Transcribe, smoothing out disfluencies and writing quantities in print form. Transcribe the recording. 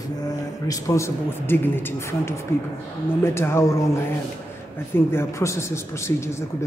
Responsible with dignity in front of people, no matter how wrong I am. I think there are processes, procedures that could